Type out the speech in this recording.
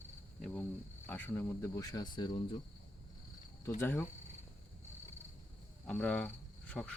এবং আসনের মধ্যে বসে আছে রঞ্জু। তো যাই হোক, আমরা।